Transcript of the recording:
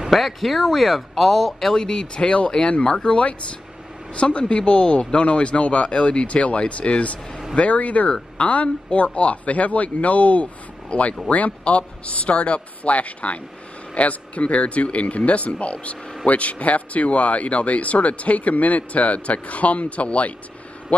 Back here we have all LED tail and marker lights. Something people don't always know about LED tail lights is they're either on or off. They have like no like ramp up, start up flash time as compared to incandescent bulbs, which have to, you know, they sort of take a minute to come to light.